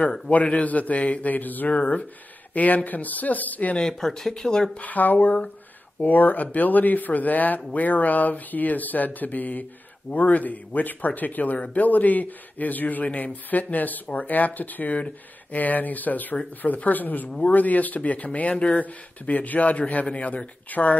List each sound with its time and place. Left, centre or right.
0.3 s speech: left
1.7 s speech: left
3.8 s speech: centre
4.7 s speech: left